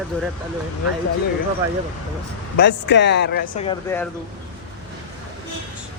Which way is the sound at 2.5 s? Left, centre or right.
Left.